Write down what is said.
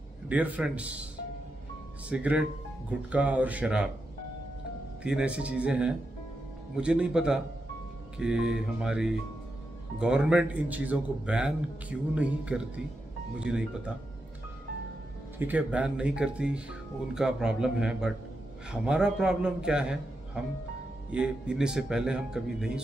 Dear friends, cigarette, गुटखा और शराब तीन ऐसी चीज़ें हैं, मुझे नहीं पता कि हमारी गवर्नमेंट इन चीज़ों को बैन क्यों नहीं करती, मुझे नहीं पता। ठीक है, बैन नहीं करती उनका प्रॉब्लम है, बट हमारा प्रॉब्लम क्या है, हम ये पीने से पहले हम कभी नहीं।